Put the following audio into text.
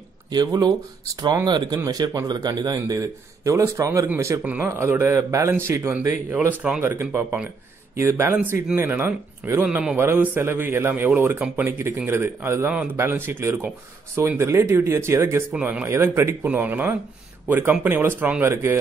எவ்வளோ ஸ்ட்ராங்காக இருக்குன்னு மெஷர் பண்ணுறதுக்காண்டி தான் இந்த இது. எவ்வளோ ஸ்ட்ராங்காக இருக்குன்னு மெஷர் பண்ணணும்னா அதோட பேலன்ஸ் ஷீட் வந்து எவ்வளோ ஸ்ட்ராங்காக இருக்குன்னு பார்ப்பாங்க. இது பேலன்ஸ் ஷீட்னு என்னன்னா வெறும் நம்ம வரவு செலவு எல்லாம் எவ்வளோ ஒரு கம்பெனிக்கு இருக்குங்கிறது அதுதான் வந்து பேலன்ஸ் ஷீட்ல இருக்கும். ஸோ இந்த ரிலேட்டிவிட்டி வச்சு எதை கெஸ் பண்ணுவாங்கன்னா, எதை ப்ரெடிக்ட் பண்ணுவாங்கன்னா, ஒரு கம்பெனி எவ்வளோ ஸ்ட்ராங்காக இருக்கு.